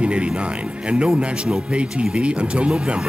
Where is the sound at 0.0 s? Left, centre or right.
Right.